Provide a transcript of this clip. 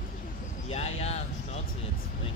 Ja, Schnauze jetzt.